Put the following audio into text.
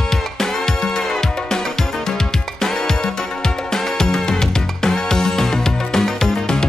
(no speech)